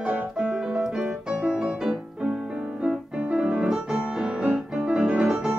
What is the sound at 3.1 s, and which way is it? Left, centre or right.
Piano, right.